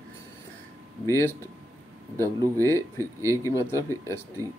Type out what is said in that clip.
Waste, W वे, फिर ए की मात्रा, फिर ST।